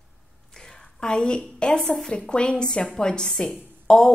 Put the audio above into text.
Aí, essa frequência pode ser